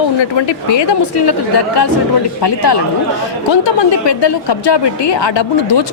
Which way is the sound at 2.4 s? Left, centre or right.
Left.